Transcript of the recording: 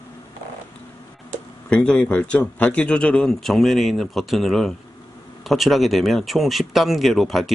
굉장히 밝죠? 밝기 조절은 정면에 있는 버튼을 터치를 하게 되면 총 10단계로 밝기